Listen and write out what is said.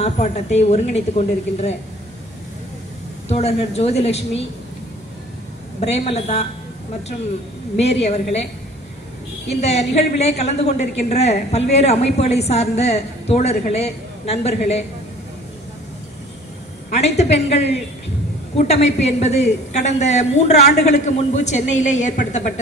ஆர்ப்பாட்டத்தை ஒருங்கிணைத்துக் கொண்டிருக்கின்ற தோழர்கள் ஜோதிலட்சுமி, பிரேமலதா மற்றும் மேரி அவர்களே, இந்த நிகழ்விலே கலந்து கொண்டிருக்கின்ற பல்வேறு அமைப்புகளை சார்ந்த தோழர்களே, நண்பர்களே, அனைத்து பெண்கள் கூட்டமைப்பு என்பது கடந்த 3 ஆண்டுகளுக்கு முன்பு சென்னையிலே ஏற்படுத்தப்பட்டது.